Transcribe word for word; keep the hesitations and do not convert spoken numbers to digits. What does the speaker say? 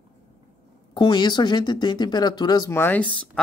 Com isso, a gente tem temperaturas mais